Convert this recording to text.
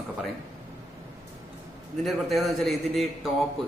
ഒക്കെ പറയും. ഇതിന്റെ ഒരു പ്രത്യേകത എന്ന് വെച്ചാൽ ഇതിന്റെ ടോപ്പ്